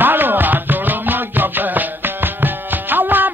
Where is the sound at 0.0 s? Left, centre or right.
Right.